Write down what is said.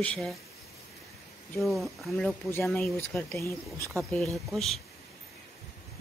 कुश है जो हम लोग पूजा में यूज़ करते हैं, उसका पेड़ है कुश।